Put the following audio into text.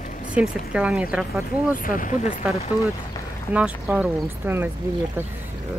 70 километров от Волоса, откуда стартует наш паром. Стоимость билетов